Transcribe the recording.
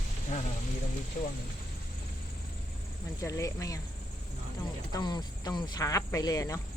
มีตรงนี้ช่วงหนึ่ง มันจะเละไหมอ่ะ ต้องชาร์จไปเลยอะเนาะ